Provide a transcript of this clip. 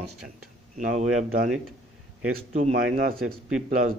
Constant. Now we have done it. X2 minus xp plus.